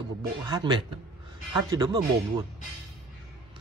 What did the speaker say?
Một bộ hát mệt lắm, hát chứ đấm vào mồm luôn.